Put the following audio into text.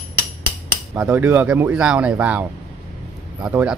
Và tôi đưa cái mũi dao này vào và tôi đã.